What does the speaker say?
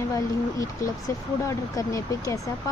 वाली हूँ ईट क्लब से फूड ऑर्डर करने पे कैसा।